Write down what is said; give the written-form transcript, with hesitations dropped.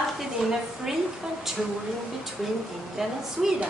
In a frequent touring between England and Sweden.